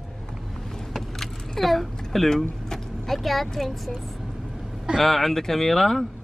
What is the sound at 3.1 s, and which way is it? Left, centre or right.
Speech, centre.